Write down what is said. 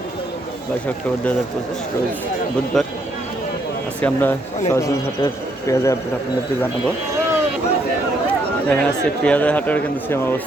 22 October 2025, রোজ বুধবার। আজকে আমরা সরোজগঞ্জ হাটের পেঁয়াজের আপডেট আপনাদেরকে জানাবো। দেখেন, আজকে পেঁয়াজের হাটের কিন্তু সেম অবস্থা।